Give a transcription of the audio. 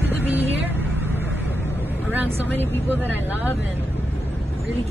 To be here around so many people that I love and really.